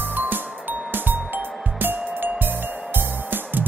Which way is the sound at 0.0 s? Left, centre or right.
Right.